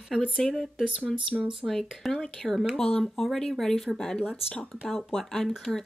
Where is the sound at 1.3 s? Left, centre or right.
Centre.